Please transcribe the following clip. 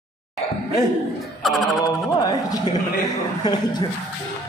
Eh, oh,